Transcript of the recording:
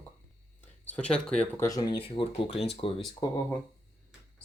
Спочатку я покажу мініфігурку українського військового.